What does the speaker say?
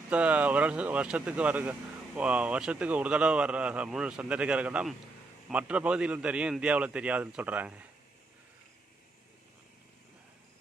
வருஷத்துக்கு ஒரு தடவை வர்ற முழு சந்திர கிரகணம் மற்ற பகுதியிலும் தெரியும், இந்தியாவில் தெரியாதுன்னு சொல்கிறாங்க.